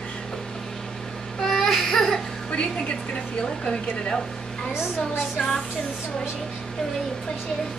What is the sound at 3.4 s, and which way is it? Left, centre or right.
Speech, centre.